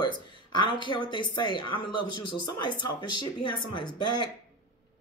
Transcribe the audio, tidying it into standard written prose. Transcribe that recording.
I don't care what they say. I'm in love with you. So somebody's talking shit behind somebody's back.